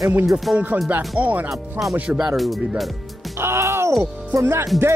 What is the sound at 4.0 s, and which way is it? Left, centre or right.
Speech, right.